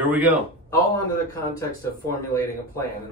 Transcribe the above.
Here we go. All under the context of formulating a plan.